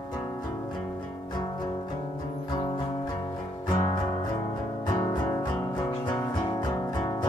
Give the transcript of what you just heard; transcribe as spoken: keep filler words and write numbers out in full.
(no speech)